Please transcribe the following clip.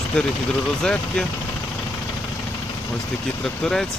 4 гідророзетки. Ось такий тракторець.